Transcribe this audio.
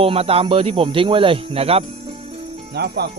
มาตามเบอร์ที่ผมทิ้งไว้เลยนะครับ นะฝาก